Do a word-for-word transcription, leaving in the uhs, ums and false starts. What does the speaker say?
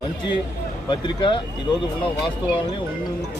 మంచి పత్రిక. ఈరోజు ఉన్న వాస్తవాల్ని ఉన్న.